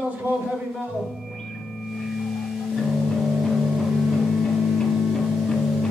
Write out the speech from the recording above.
Song's called Heavy Metal.